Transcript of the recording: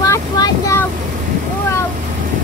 Watch right now, or.